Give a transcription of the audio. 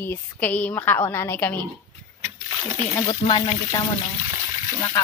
Kay makaon anay kami. Kay ti nagutman man kita mo, no? Ti makaon.